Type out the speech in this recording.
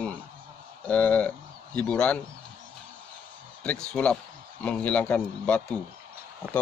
Hiburan trik sulap menghilangkan batu atau.